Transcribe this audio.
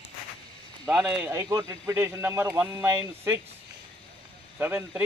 దాని high court writ petition number 19673.